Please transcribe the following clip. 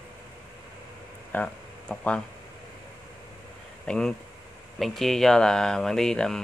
Đó, một phân. Bạn chia cho là bạn đi làm.